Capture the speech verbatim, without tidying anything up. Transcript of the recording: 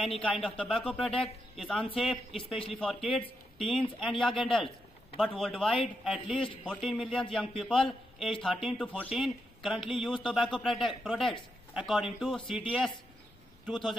Any kind of tobacco product is unsafe, especially for kids, teens and young adults. But worldwide, at least fourteen million young people aged thirteen to fourteen currently use tobacco products, according to C D S two thousand.